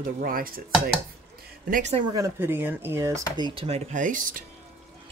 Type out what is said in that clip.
The rice itself. The next thing we're going to put in is the tomato paste.